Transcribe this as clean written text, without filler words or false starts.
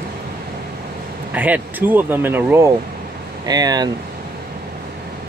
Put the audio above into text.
I had two of them in a row, and